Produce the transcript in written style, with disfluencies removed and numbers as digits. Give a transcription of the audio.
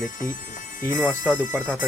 3 वाजता दुपारचा आता.